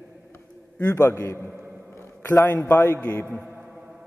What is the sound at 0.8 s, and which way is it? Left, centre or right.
Speech, left.